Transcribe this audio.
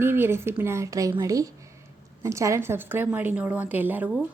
ನೀವು ಈ ರೆಸಿಪಿನ ಟ್ರೈ ಮಾಡಿ. ನನ್ನ ಚಾನಲ್ ಸಬ್ಸ್ಕ್ರೈಬ್ ಮಾಡಿ ನೋಡುವಂಥ ಎಲ್ಲರಿಗೂ.